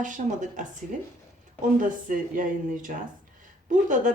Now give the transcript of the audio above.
Başlamadık Asil'in. Onu da size yayınlayacağız. Burada da